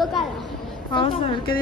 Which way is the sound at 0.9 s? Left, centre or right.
Centre.